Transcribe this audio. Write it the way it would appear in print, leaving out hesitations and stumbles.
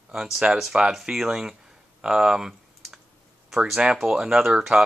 Unsatisfied feeling. For example, another type